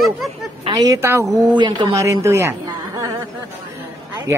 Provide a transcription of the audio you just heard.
Aye tahu yang kemarin tuh ya. Ya.